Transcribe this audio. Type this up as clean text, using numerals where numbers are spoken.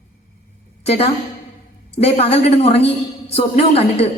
ചേട്ടാ, ദേ പകൽ കിടന്നുറങ്ങി സ്വപ്നവും കണ്ടിട്ട്.